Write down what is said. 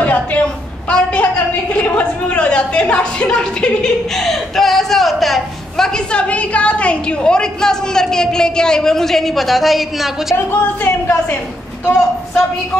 हो जाते हैं हम, पार्टियां करने के लिए मजबूर हो जाते हैं नाचते नाचते भी, तो ऐसा होता है। बाकी सभी का thank you. और इतना सुंदर केक लेके आए हुए, मुझे नहीं पता था इतना कुछ, बिल्कुल सेम का सेम। तो सभी को।